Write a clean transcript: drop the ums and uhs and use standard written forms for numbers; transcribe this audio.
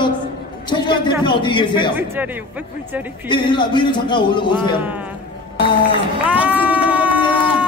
최주환 대표 어디 계세요? 600불짜리, 600불짜리 예, 일로 위로 잠깐 올라오세요. 와. 박수 부탁드립니다.